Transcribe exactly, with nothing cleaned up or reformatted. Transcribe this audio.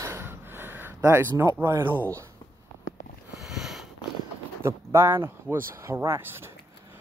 That is not right at all. The man was harassed.